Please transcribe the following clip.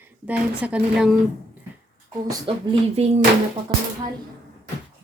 Dahil sa kanilang cost of living na napakamahal.